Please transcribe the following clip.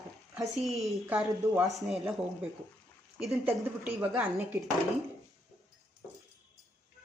ಹಸಿ ಖಾರದ್ದು ವಾಸನೆ ಎಲ್ಲ ಹೋಗಬೇಕು. ಇದನ್ನು ತೆಗೆದುಬಿಟ್ಟು ಇವಾಗ ಅನ್ನಕ್ಕಿಡ್ತೀನಿ.